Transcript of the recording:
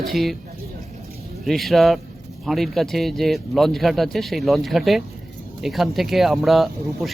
আছি রিষড়া ফাঁড়ির কাছে যে লঞ্চঘাট আছে সেই লঞ্চঘাটে। এখান থেকে আমরা রূপসী।